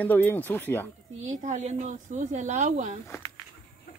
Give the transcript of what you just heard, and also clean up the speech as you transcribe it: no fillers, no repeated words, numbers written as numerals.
Bien sucia. Sí, está saliendo sucia el agua.